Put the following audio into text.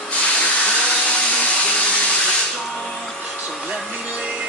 You pull me through the storm, so let me live.